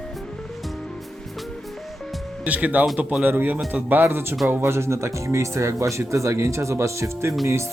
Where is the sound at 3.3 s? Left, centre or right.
Right.